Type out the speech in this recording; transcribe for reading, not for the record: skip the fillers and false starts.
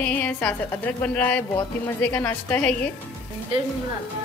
हैं, साथ साथ अदरक बन रहा है। बहुत ही मज़े का नाश्ता है ये।